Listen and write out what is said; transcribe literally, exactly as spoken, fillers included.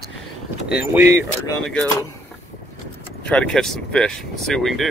And we are gonna go try to catch some fish. We'll see what we can do.